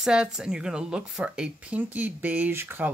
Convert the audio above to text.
Sets, and you're going to look for a pinky beige color.